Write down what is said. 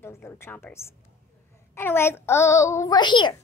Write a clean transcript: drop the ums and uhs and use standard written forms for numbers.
Those little chompers. Anyways, over here.